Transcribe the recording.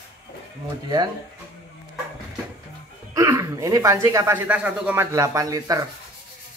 Kemudian ini panci kapasitas 1,8 liter.